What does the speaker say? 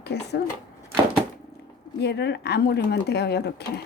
이렇게 해서 얘를 아무리면 돼요. 이렇게.